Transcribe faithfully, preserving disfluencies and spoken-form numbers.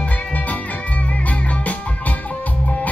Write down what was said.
(no speech)